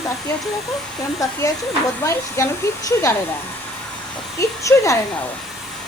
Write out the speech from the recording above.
তাকিয়ে আছে দেখো, কেমন তাকিয়ে আছে বদমাইশ, যেন কিচ্ছু জানে না, কিচ্ছু জানে না ও।